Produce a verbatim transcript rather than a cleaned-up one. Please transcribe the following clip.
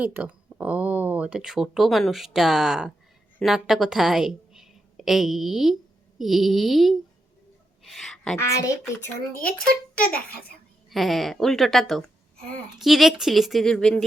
তো ও তো ছোট মানুষটা, নাকটা কোথায়? এই ই আচ্ছা। আর এই পেছন দিয়ে ছোট্ট দেখা যাবে। হ্যাঁ, উল্টোটা তো। হ্যাঁ। কি দেখছিলিস তুই দূরবীন দিয়ে?